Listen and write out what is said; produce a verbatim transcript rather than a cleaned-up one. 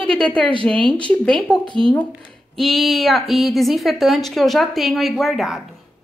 De detergente, bem pouquinho, e, e desinfetante que eu já tenho aí guardado.